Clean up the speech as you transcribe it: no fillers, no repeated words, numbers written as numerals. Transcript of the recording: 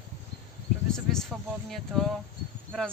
Żeby sobie swobodnie to wraz